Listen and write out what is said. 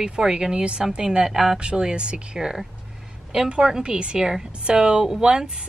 Before, you're going to use something that actually is secure. Important piece here. So once